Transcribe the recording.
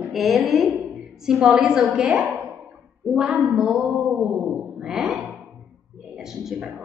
Ele simboliza o quê? O amor, né? E aí a gente vai